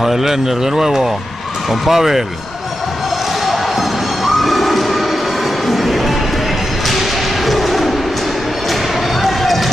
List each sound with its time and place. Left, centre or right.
0.0 s speech: centre
4.2 s a sound: centre
5.7 s music: centre
6.9 s thump: centre
9.2 s run: centre